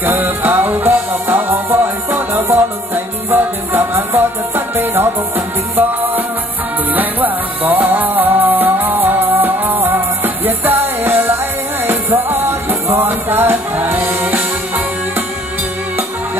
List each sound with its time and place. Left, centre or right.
0.0 s music: right
6.9 s music: right